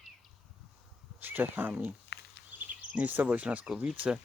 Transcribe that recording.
Z Czechami. Miejscowość Laskowice.